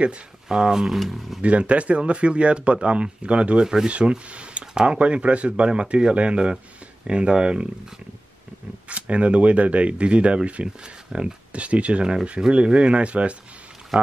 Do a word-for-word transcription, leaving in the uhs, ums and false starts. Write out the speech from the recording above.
It. Um, didn't test it on the field yet, but I'm gonna do it pretty soon. I'm quite impressed by the material and uh, and um, and the way that they, they did everything and the stitches and everything. Really, really nice vest.